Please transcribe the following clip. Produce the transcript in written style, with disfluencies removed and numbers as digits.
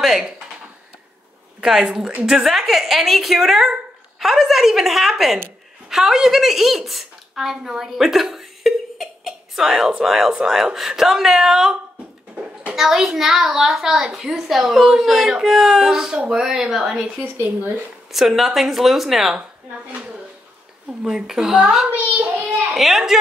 Big? Guys, does that get any cuter? How does that even happen? How are you gonna eat? I have no idea. With the smile, smile, smile. Thumbnail. At least now I lost all the tooth that were loose, so I don't have to worry about any tooth being loose. So nothing's loose now? Nothing's loose. Oh my gosh. Mommy! Andrew!